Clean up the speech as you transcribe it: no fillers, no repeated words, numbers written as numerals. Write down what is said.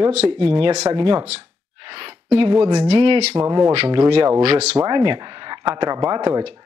И не согнется. И вот здесь мы можем, друзья, уже с вами отрабатывать.